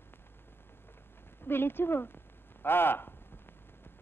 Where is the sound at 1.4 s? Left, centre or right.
Left.